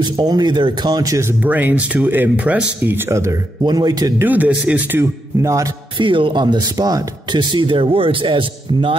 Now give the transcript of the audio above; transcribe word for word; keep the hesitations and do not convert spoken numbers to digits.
Only their conscious brains to impress each other. One way to do this is to not feel on the spot, to see their words as not.